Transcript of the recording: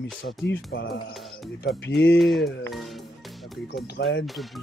Administratif, par les papiers, les contraintes.